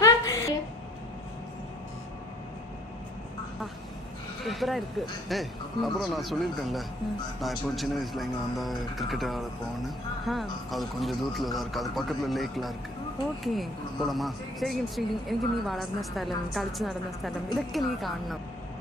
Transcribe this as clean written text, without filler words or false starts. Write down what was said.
சூப்பரா இருக்கு. ஏய், அப்புறம் நான் சொல்லியிருக்கேன்ல, நான் இப்போ சின்ன வயசுல இங்கே வந்தால் கிரிக்கெட் ஆட போவேன்னு. அது கொஞ்சம் தூரத்தில் தான் இருக்குது. அது பக்கத்தில் லேக்லாம் இருக்குது. ഓക്കെ. போலாமா? ശരിക്കും ശ്രീനി, എനിക്ക് നീ വളർന്ന സ്ഥലം, കളിച്ചു നടന്ന സ്ഥലം, ഇതൊക്കെ എനിക്ക് കാണണം.